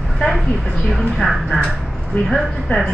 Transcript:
Thank you for choosing Transmap. We hope to serve.